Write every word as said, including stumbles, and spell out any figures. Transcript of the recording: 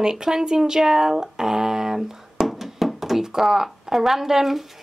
Cleansing gel. Um, we've got a random